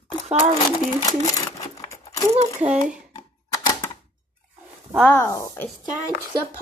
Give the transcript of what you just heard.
Sorry, Beauty. It's okay. Oh, it's time to the.